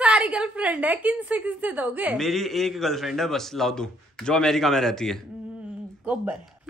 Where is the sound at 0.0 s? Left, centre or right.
Centre.